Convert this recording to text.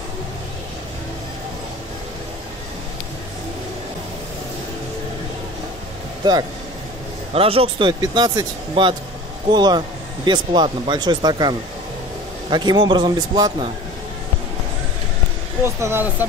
Так, рожок стоит 15 бат, кола бесплатно, большой стакан. Каким образом бесплатно? Просто надо.